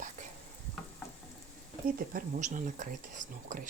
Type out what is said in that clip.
Так. І тепер можна накрити знов кришкою.